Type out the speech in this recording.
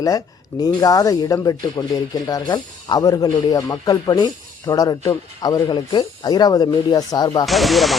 நீங்காத இடம் பெற்று கொண்டிருக்கின்றார்கள். அவர்களுடைய மக்கள் பணி தொடரட்டும். அவர்களுக்கு ஐராவதம் மீடியா சார்பாக வீரவணக்கம்.